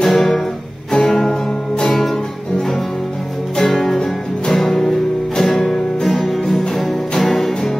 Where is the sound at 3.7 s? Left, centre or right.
Centre.